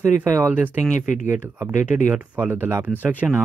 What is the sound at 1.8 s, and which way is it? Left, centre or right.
Speech, right.